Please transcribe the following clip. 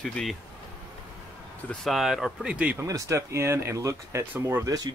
To the side are pretty deep. I'm going to step in and look at some more of this. You